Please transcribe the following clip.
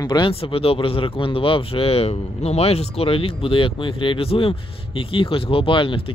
Бренд себе добре зарекомендував вже, ну, майже скоро рік буде, як ми їх реалізуємо. Якихось глобальних.